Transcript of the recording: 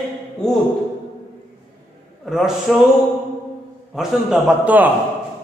উত, রস্য হসন্ত বা ত।